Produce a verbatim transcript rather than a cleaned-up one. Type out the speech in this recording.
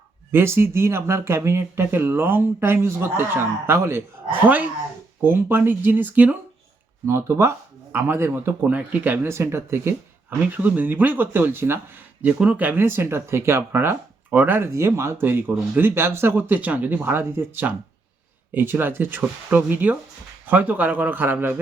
বেশি দিন আপনার ক্যাবিনেটটাকে long time use করতে চান, তাহলে হয় কোম্পানির জিনিস কিনুন, নতুবা আমাদের মতো কোনো একটি ক্যাবিনেট সেন্টার থেকে, আমি শুধু মেদিনীপুরেই করতে বলছি না, যে কোনো ক্যাবিনেট সেন্টার থেকে আপনারা অর্ডার দিয়ে মাল তৈরি করুন, যদি ব্যবসা করতে চান, যদি ভাড়া দিতে চান। এই ছিল আজকে ছোট্ট ভিডিও, হয়তো কারো কারো খারাপ লাগবে।